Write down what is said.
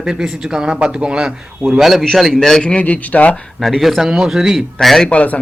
பேர் பேசிட்டு இருக்காங்கன்னா பார்த்துக்கோங்களேன். ஒருவேளை விஷால் இந்த எலெக்ஷன்லையும் ஜெயிச்சிட்டா நடிகர் சங்கமும் சரி தயாரிப்பாளர் சங்கம்.